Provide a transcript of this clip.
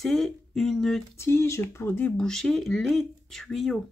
C'est une tige pour déboucher les tuyaux.